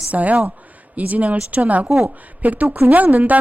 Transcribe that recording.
했어요. 이 진행을 추천하고 백도 그냥 는다.